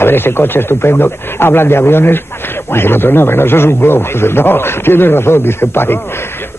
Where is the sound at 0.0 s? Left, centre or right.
Left.